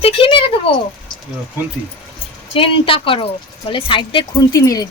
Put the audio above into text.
তুই কি মেরে দেবো? খুন্তি। চিন্তা করো, বলে সাইড দিয়ে খুন্তি মেরে।